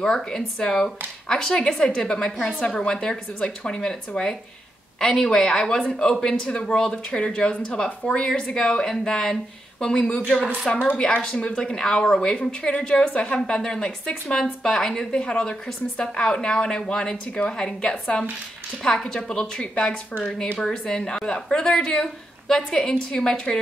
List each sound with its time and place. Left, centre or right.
0.0 s speech: centre